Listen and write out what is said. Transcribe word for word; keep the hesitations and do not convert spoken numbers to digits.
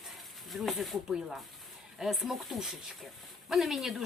Друзі, купила е, смоктушечки. Вони мені дуже.